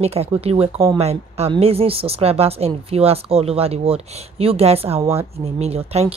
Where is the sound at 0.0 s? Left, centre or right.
Right.